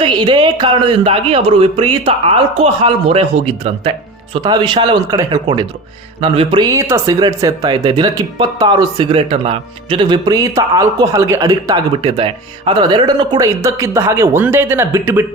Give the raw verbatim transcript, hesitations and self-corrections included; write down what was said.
ಇದೇ ಕಾರಣದಿಂದಾಗಿ ಅವರು ವಿಪರೀತ ಆಲ್ಕೋಹಾಲ್ ಮೊರೆ ಹೋಗಿದ್ರಂತೆ. ಸ್ವತಃ ವಿಶಾಲ ಒಂದ್ ಕಡೆ ಹೇಳ್ಕೊಂಡಿದ್ರು, ನಾನು ವಿಪರೀತ ಸಿಗರೇಟ್ ಸೇದ್ತಾ ಇದ್ದೆ, ದಿನಕ್ಕೆ ಇಪ್ಪತ್ತಾರು ಸಿಗರೇಟನ್ನ, ಜೊತೆಗೆ ವಿಪರೀತ ಆಲ್ಕೋಹಾಲ್ಗೆ ಅಡಿಕ್ಟ್ ಆಗಿಬಿಟ್ಟಿದ್ದೆ. ಆದ್ರೆ ಅದೆರಡನ್ನು ಕೂಡ ಇದ್ದಕ್ಕಿದ್ದ ಹಾಗೆ ಒಂದೇ ದಿನ ಬಿಟ್ಟು ಬಿಟ್ಟು.